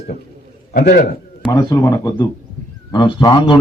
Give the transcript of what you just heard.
అంతే కదా. మనసులు మనకొద్దు, మనం స్ట్రాంగ్.